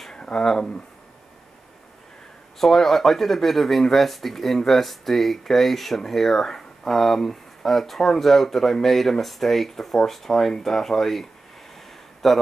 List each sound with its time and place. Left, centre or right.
0.1 s speech: centre
2.6 s speech: centre